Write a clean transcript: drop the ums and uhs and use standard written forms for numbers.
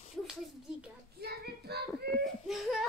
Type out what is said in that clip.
Je l'avais pas vu.